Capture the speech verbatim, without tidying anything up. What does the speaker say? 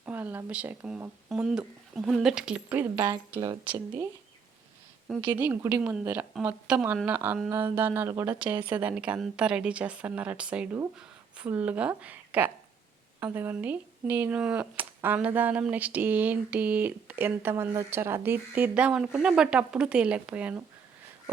వాళ్ళ అభిషేకం ముందు ముందటి క్లిప్ ఇది బ్యాక్లో వచ్చింది. ఇంక ఇది గుడి ముందర మొత్తం అన్న అన్నదానాలు కూడా చేసేదానికి అంతా రెడీ చేస్తున్నారు అటు సైడు ఫుల్గా. అదిగోండి, నేను అన్నదానం నెక్స్ట్ ఏంటి ఎంతమంది వచ్చారు అది తీద్దాం అనుకున్నా, బట్ అప్పుడు తీయలేకపోయాను.